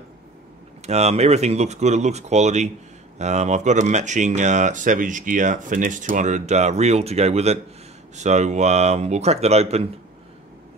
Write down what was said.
Everything looks good, it looks quality. I've got a matching Savage Gear Finesse 200 reel to go with it. So we'll crack that open.